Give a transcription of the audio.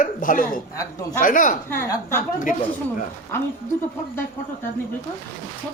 ভালো হোক, একদম। তাই না? হ্যাঁ, তারপরে বলছি শুনুন, আমি দুটো ফটো দেখ, ফটোটা নেবে তো।